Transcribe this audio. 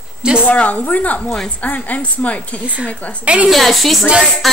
Just moron. We're not morons. I'm smart. Can't you see my glasses? Anyway, yeah, she's just.